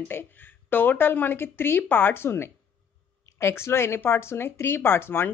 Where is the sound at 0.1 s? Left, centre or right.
Left.